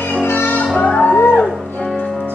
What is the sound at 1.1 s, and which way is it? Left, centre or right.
Music, left.